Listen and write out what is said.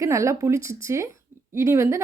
நல்லா புளிச்சிச்சு. இனி வந்து.